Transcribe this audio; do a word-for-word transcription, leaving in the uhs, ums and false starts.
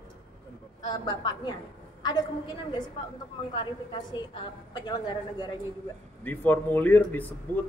Uh, bapaknya. Ada kemungkinan nggak sih Pak untuk mengklarifikasi uh, penyelenggara negaranya juga? Di formulir disebut.